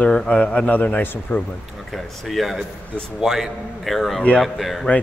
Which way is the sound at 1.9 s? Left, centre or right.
Centre.